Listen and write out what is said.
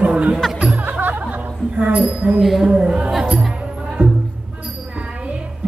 ให้เลี้ยงเลย